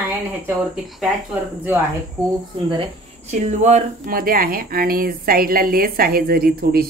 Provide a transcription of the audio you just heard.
आणि ह्याच्यावरती patch work जो आहे खूप सुंदर आहे, सिल्वर मध्ये आहे आणि साईडला लेस आहे जरी थोडीशी.